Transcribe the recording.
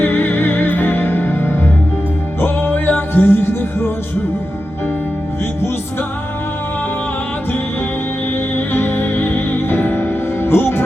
О, як я їх не хочу відпускати. У